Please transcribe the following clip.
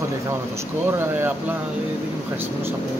Έχω θέμα με το σκορ, απλά λέει, δεν είμαι ευχαριστημένος από